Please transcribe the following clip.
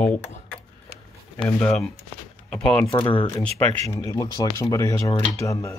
Bolt. And upon further inspection, it looks like somebody has already done this.